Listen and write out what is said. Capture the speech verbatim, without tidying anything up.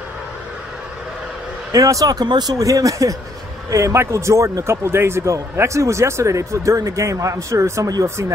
You know, I saw a commercial with him and Michael Jordan a couple days ago. It actually was yesterday. They played during the game. I'm sure some of you have seen that.